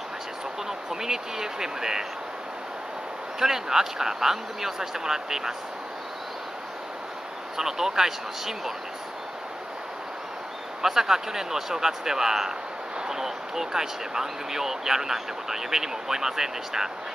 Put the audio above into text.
まして、そこのコミュニティ FM で去年の秋から番組をさせてもらっています。その東海市のシンボルです。まさか去年のお正月ではこの東海市で番組をやるなんてことは夢にも思いませんでした。